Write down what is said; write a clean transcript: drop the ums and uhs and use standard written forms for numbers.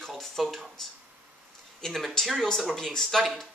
Called photons. In the materials that were being studied,